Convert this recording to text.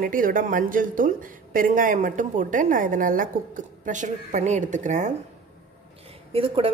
இதோட மஞ்சள் தூள், பெருங்காயம் மட்டும் போட்டு நான் இதை நல்லா ப்ரெஷர் குக் பண்ணி எடுத்துக்கிறேன். இது கூடவே.